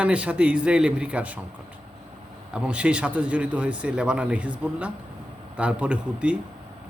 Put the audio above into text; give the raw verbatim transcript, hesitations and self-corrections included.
ইরানের সাথে ইসরায়েল আমেরিকার সংকট এবং সেই সাথে জড়িত হয়েছে লেবাননের হিজবুল্লাহ, তারপরে হুতি।